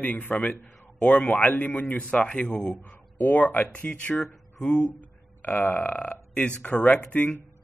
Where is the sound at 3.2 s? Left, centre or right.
Left.